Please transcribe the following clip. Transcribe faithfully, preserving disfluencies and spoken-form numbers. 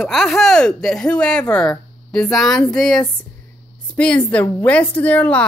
I hope that whoever designs this spends the rest of their life.